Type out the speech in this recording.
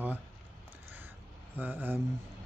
But